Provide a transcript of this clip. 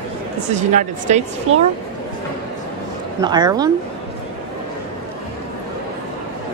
This is United States floor in Ireland.